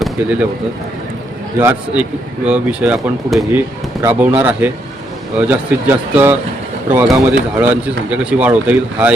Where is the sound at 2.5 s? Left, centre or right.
Centre.